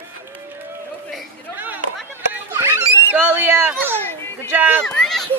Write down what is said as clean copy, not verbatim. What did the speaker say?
Go, Leah. Good job.